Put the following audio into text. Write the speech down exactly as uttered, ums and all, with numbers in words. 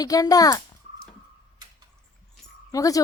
പേടിക്കണ്ട നമുക്ക്.